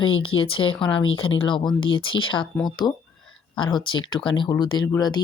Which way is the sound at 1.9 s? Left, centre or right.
Centre.